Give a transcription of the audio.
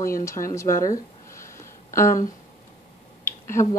Million times better. I have